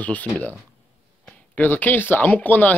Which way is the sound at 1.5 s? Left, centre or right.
Left.